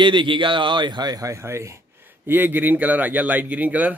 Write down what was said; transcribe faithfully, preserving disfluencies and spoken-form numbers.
ये देखिएगा, हाय हाय हाय हाय, ये ग्रीन कलर आ गया, light green colour.